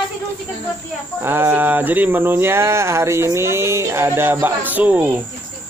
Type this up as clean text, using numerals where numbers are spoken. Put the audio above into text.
Jadi menunya hari ini ada bakso.